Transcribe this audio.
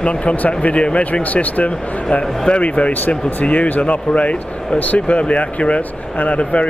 Non-contact video measuring system, very, very simple to use and operate, but superbly accurate and at a very